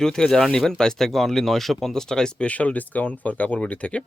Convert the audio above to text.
Video থেকে যারা নেবেন প্রাইস থাকবে অনলি 950 টাকা, special discount for কাপড় বিডি থেকে।